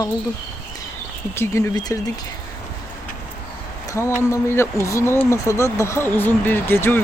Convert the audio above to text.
Oldu. 2 günü bitirdik. Tam anlamıyla uzun olmasa da daha uzun bir gece.